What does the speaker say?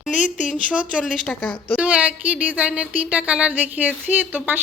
340 টাকা। তো একই ডিজাইনের তিনটা কালার দেখিয়েছি। তো।